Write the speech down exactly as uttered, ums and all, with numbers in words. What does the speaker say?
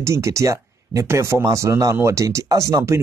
Nketia ne performance no na ano ɔden, nti Arsenal mpanyinfoɔ.